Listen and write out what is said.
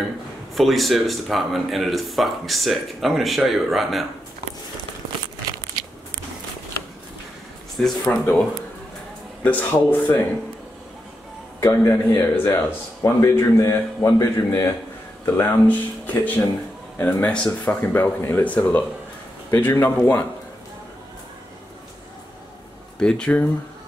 Fully serviced apartment, and it is fucking sick. I'm going to show you it right now. So there's the front door. This whole thing going down here is ours. One bedroom there, one bedroom there, the lounge, kitchen, and a massive fucking balcony. Let's have a look. Bedroom number one. Bedroom